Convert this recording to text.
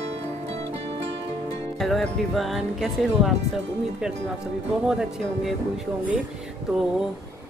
Hello everyone, कैसे हो आप सब? उम्मीद करती हूँ आप सभी बहुत अच्छे होंगे, खुश होंगे। तो।